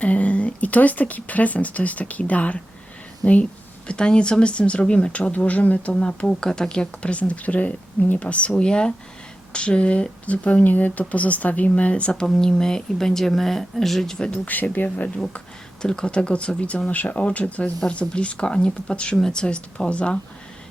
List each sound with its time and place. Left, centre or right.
0.0 s speech: left
12.2 s speech: centre
14.4 s speech: left
14.9 s speech: left
15.8 s speech: centre